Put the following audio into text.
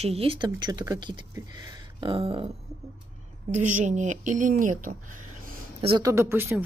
Есть там что-то, какие-то движения или нету. Зато, допустим,